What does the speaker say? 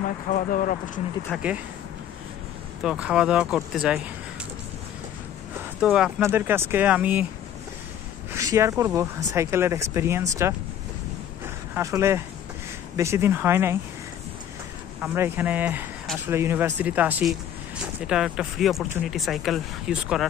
সময় খাওয়া দাওয়ার অপরচুনিটি থাকে, তো খাওয়া দাওয়া করতে যাই। তো আপনাদের কাছকে আমি শেয়ার করব সাইকেলের এক্সপেরিয়েন্সটা। আসলে বেশি দিন হয় নাই, আমরা এখানে আসলে ইউনিভার্সিটিতে আসি, এটা একটা free opportunity cycle use করার।